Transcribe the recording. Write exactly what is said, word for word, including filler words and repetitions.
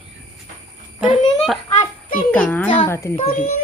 ഈ കാണാൻ പാത്തിന് പിടി.